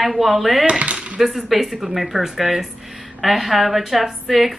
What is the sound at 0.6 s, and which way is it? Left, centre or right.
Dishes, right.